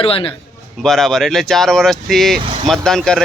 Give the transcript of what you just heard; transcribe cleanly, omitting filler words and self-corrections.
કરવાના. બરાબર, એટલે 4 વર્ષથી મતદાન કરી.